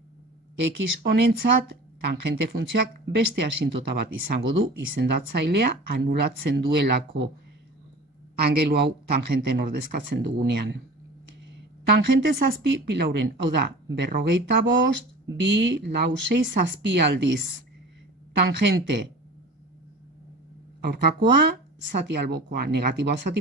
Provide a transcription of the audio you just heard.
X honentzat tangente funtzioak beste asintota bat izango du izendatzailea anulatzen duelako angelu hau tangenten ordezkatzen dugunean. Tangente zazpi bi lauren, hau da, 45, bi, lau, sei, zazpi aldiz. Tangente aurkakoa, zati albokoa, negatiboa zati.